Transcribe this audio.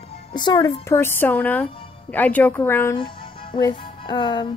Sort of persona. I joke around with.